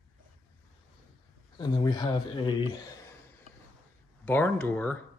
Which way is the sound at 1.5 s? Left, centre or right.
Centre.